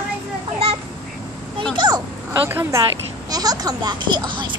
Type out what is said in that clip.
Come back. Where'd he go? He'll come back. Yeah, he'll come back. He always